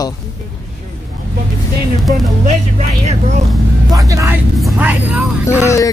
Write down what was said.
I'm fucking standing in front of the legend right here, bro. Fucking I.